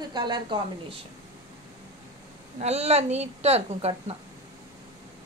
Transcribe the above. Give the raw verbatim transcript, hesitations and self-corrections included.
Colour combination நல்லா நீட்டாக இருக்கும் கட்டினா.